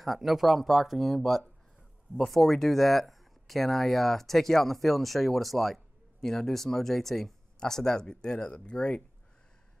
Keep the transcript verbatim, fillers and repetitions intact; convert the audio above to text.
No problem proctoring you, but before we do that, can I uh, take you out in the field and show you what it's like? You know, do some O J T. I said, that'd be, that'd be great.